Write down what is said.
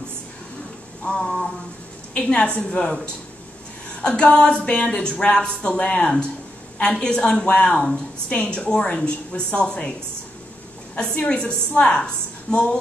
Ignatz invoked. A gauze bandage wraps the land and is unwound, stained orange with sulfates. A series of slaps mold.